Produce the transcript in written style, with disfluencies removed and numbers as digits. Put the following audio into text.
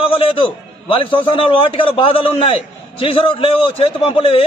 బాగోలేదు, వాళ్ళకి శ్మశానాలు వాటికలు బాధలు ఉన్నాయి, చీస రోడ్లు లేవు, చేతి పంపులు లేవు.